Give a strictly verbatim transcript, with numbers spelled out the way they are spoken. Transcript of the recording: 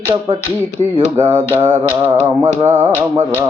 కపకీర్తియుగాద Rama Rama Rama.